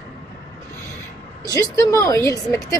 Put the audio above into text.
Justement يلزمك.